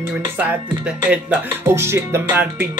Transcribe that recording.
You inside of the head like, oh shit, the man be